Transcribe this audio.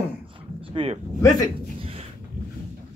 Screw you. Listen.